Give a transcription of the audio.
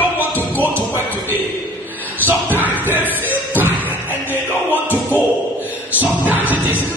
Don't want to go to work today. Sometimes they feel tired and they don't want to go. Sometimes it is.